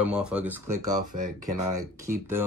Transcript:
Motherfuckers click off at? Can I keep them?